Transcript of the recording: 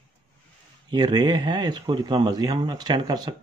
ये रे है, इसको जितना मर्जी हम एक्सटेंड कर सकते।